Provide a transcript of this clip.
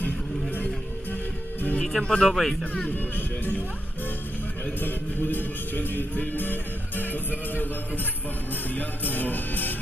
Ніколи не було. Дітям подобається. Не буде прощення. Хай так не буде прощення і тим, хто заради лакомства проклятого.